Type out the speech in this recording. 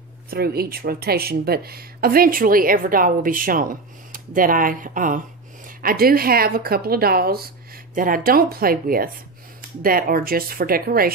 through each rotation, but eventually every doll will be shown that I do have a couple of dolls that I don't play with that are just for decoration.